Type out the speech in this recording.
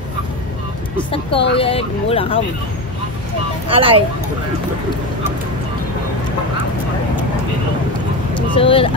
សាច់គោមួយឡើងហំอะไร Xưa.